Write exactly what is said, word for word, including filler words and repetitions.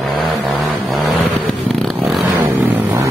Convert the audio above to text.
(no speech)